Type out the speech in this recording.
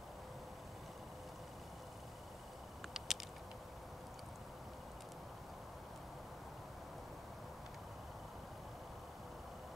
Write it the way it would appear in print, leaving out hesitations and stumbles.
(no speech)